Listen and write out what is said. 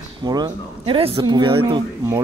Моля, заповядайте.